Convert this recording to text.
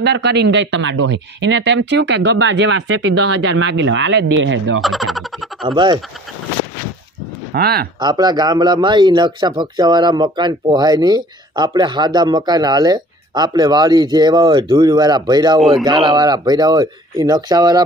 કદર કરીને ગઈ તમાર ડોહી. એને તેમ થયું કે ગબ્બા જેવા સેતી 10,000 માગી લો, હાલે દે હે 10,000 રૂપિયા. હા ભાઈ. હા, આપણા ગામડામાં એ નકશા ફક્ષાવાળા મકાન પોહાય નહીં. આપણે સાદા મકાન હાલે. આપણે વાડી છે એવા હોય, ધૂળવાળા ભર્યા હોય, ગાળાવાળા ભર્યા હોય, એ નકશાવાળા.